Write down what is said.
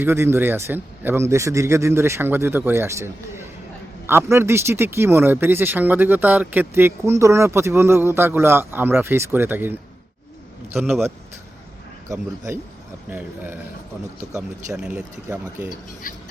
দীর্ঘদিন ধরে আছেন এবং দেশে দীর্ঘদিন ধরে সাংবাদিকতা করে আসছেন। আপনার দৃষ্টিতে কি মনে হয়, প্যারিসের সাংবাদিকতার ক্ষেত্রে কোন ধরনের প্রতিবন্ধকতাগুলো আমরা ফেস করে থাকি? ধন্যবাদ কামরুল ভাই, আপনার অনুক্ত কামরুল চ্যানেলের থেকে আমাকে।